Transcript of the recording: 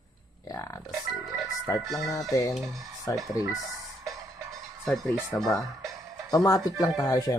Yan, tapos sige, start lang natin. Start race. Start race na ba? Automatic lang tayo syempre.